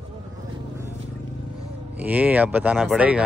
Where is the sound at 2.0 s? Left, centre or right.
Centre.